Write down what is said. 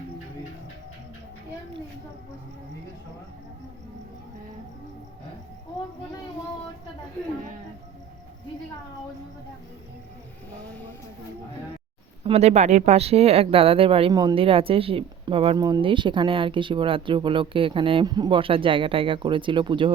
আমাদের বাড়ির পাশে এক দাদাদের বাড়ি মন্দির আছে, শিব বাবার মন্দির। সেখানে আর কি শিবরাত্রি উপলক্ষে এখানে বসার জায়গা টায়গা করেছিল, পুজো।